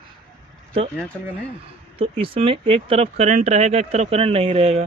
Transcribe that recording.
तो यहाँ चल गए नहीं। तो इसमें एक तरफ करंट रहेगा, एक तरफ करंट नहीं रहेगा।